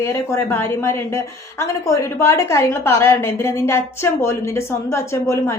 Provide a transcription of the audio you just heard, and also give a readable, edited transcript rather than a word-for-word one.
വേറെ കുറെ ഭാര്യമാരുണ്ട്, അങ്ങനെ ഒരുപാട് കാര്യങ്ങൾ പറയാറുണ്ട്. എന്തിനാ നിന്റെ അച്ഛൻ പോലും, നിന്റെ സ്വന്തം അച്ഛൻ പോലും.